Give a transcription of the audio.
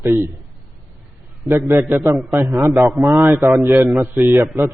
ตี เด็กๆจะต้องไปหาดอกไม้ตอนเย็นมาเสียบแล้ว